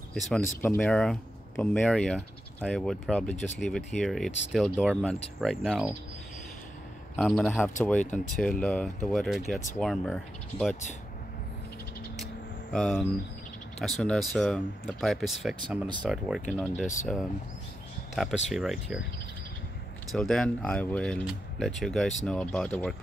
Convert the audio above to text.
This one is Plumeria. I would probably just leave it here. It's still dormant right now. I'm gonna have to wait until the weather gets warmer, but as soon as the pipe is fixed, I'm gonna start working on this tapestry right here. Till then, I will let you guys know about the work.